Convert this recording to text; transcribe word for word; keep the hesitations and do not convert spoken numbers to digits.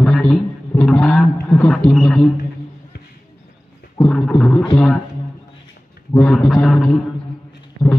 Team team लगी कुरुमुटु हुयुग गोल बचाव लगी।